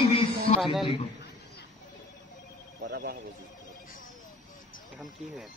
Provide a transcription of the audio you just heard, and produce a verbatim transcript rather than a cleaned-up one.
Final. এখন কি হৈ আছে?